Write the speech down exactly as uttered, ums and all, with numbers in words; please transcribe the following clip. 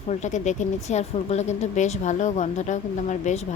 ফুলটাকে দেখে নিচ্ছি, আর ফুলগুলো কিন্তু বেশ ভালো, গন্ধটাও কিন্তু আমার বেশ ভালো।